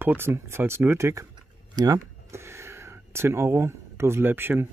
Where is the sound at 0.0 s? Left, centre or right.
Centre.